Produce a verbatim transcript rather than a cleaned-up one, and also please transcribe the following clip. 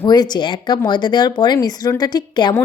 হয়েছে। এক কাপ ময়দা দেওয়ার পরে মিশ্রণটা ঠিক কেমন।